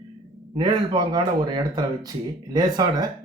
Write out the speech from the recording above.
நிழல் பாங்கான ஒரு இடத்துல வச்சு லேசான